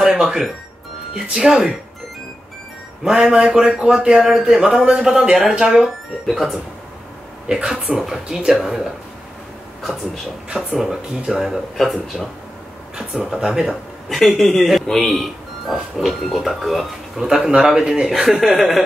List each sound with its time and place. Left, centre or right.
0.0 s music: centre
1.1 s speech: centre
3.3 s speech: centre
6.2 s speech: centre
7.4 s speech: centre
10.8 s speech: centre
12.9 s speech: centre
14.0 s speech: centre
17.5 s speech: centre